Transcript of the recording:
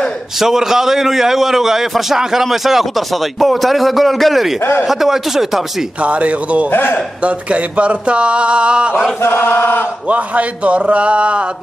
Sawir qaaday inuu yahay waan ogaaye, farshaxankana ma isagaa ku darsaday? Bow, taariikhda Golol Gallery hadda waa itusoo itaabsii. Taariikhdu dadkay bartaa waxay doraad.